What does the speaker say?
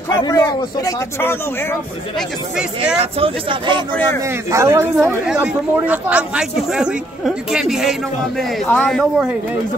I didn't know I was so It ain't the Charlo era. It ain't the Spence era. I told you stop hating on my man. I wasn't hating. I'm promoting a fight. I like you, Ellie. You can't be hating on my man. No more hate. Hey, he's a